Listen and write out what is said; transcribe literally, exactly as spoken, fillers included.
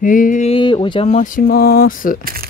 へえ、お邪魔します。